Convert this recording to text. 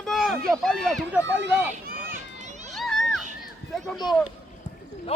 동주야 빨리 가, 동주야 빨리 가. Second ball.